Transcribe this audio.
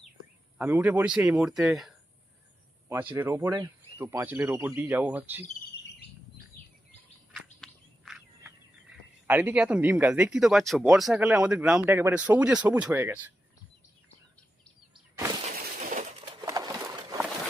আমি উঠে পড়েছি এই মুহূর্তে পাঁচিলের ওপরে। তো পাঁচিলের ওপর দিয়ে যাবো ভাবছি। আর এদিকে এত নিম গাছ দেখতেই তো পাচ্ছ, বর্ষাকালে আমাদের গ্রামটা একেবারে সবুজে সবুজ হয়ে গেছে।